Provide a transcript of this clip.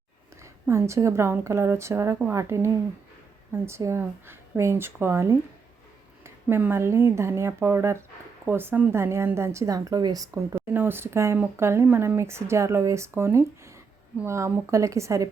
మంచిగా brown colour వచ్చే వరకు వాటిని మంచిగా వేయించుకోవాలి. మేము మళ్ళీ ధనియా పౌడర్ కోసం ధనియాన్ని దంచి దాంట్లో వేసుకుంటూ, ఉసిరికాయ ముక్కల్ని మనం మిక్సీ జార్లో వేసుకొని ముక్కలకి.